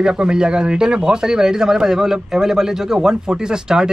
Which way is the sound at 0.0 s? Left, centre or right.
Right.